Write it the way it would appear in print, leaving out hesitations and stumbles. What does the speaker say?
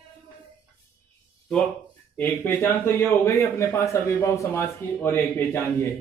तो एक पहचान तो ये हो गई अपने पास अव्ययीभाव समास की, और एक पहचान ये।